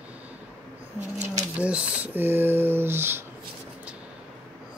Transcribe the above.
This is